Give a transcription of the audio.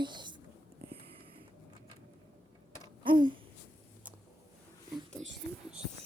Arkadaşlar.